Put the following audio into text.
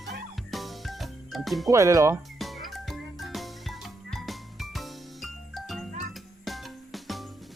มันกินกล้วยเลยเหรอ?